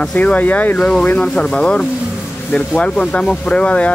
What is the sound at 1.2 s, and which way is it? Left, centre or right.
Speech, centre.